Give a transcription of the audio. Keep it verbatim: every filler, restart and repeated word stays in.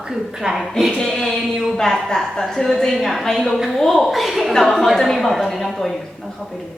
คือใคร A K A New Bat อะแต่ชื่อจริงอะไม่รู้ แต่ว่าเขาจะมีบอกตอนแนะนำตัวอยู่ต้องเข้าไปดู